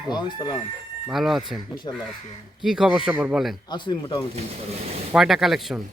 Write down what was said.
সালাম। ভালো আছেন? ইনশাল্লাহ আছি। কি খবর সবর বলেন? আছি মোটামুটি ইনশাল্লাহ। কয়টা কালেকশন?